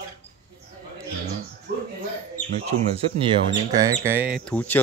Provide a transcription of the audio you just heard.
Đấy. Nói chung là rất nhiều những cái thú chơi.